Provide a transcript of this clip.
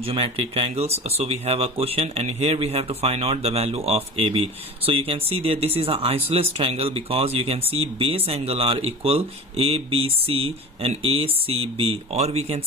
Geometry triangles. So we have a question and here we have to find out the value of AB. So you can see that this is an isosceles triangle because you can see base angle are equal, ABC and ACB, or we can